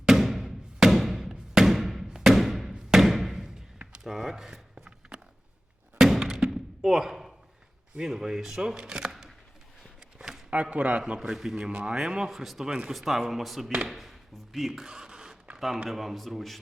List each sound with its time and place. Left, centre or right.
0.0 s music: centre
2.9 s thump: centre
4.0 s speech: centre
4.7 s a sound: centre
6.0 s thunk: centre
7.9 s speech: centre
10.2 s a sound: centre
10.5 s speech: right
11.0 s speech: centre
13.8 s a sound: centre
15.5 s speech: centre